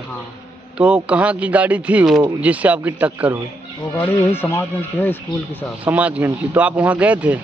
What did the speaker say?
हाँ। तो कहाँ की गाड़ी थी वो जिससे आपकी टक्कर हुई? वो गाड़ी यही समाजगंज की है, स्कूल के साथ। समाजगंज की। तो आप वहाँ गए थे?